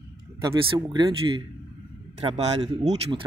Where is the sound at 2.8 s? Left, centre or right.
Right.